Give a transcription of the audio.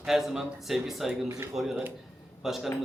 Her zaman sevgi saygımızı koruyarak başkanımız.